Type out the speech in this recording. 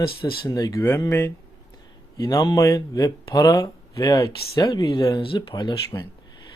Sitesinde güvenmeyin, inanmayın ve para veya kişisel bilgilerinizi paylaşmayın.